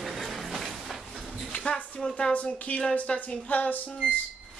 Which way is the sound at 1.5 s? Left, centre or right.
Left.